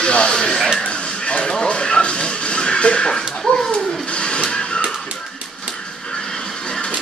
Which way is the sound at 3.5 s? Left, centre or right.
Left.